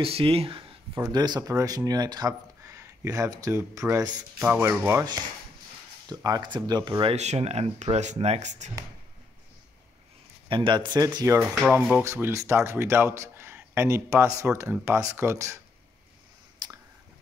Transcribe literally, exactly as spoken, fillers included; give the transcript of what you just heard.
You see, for this operation you have, you have to press power wash to accept the operation and press next. And that's it, your Chromebox will start without any password and passcode.